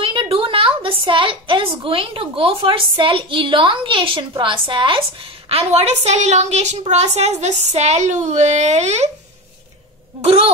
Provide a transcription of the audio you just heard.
Going to do now? The cell is going to go for cell elongation process. And what is cell elongation process? The cell will grow.